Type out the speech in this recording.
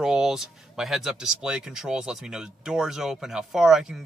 My heads-up display controls lets me know doors open, how far I can